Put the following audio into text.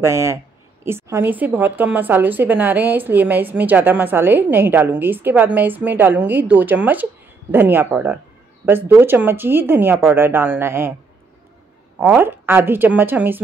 गए हैं। हम इसे बहुत कम मसालों से बना रहे हैं, इसलिए मैं इसमें ज़्यादा मसाले नहीं डालूंगी। इसके बाद मैं इसमें डालूंगी 2 चम्मच धनिया पाउडर। बस 2 चम्मच ही धनिया पाउडर डालना है और आधी चम्मच हम इसमें।